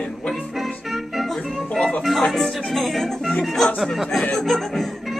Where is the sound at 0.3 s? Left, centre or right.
Centre.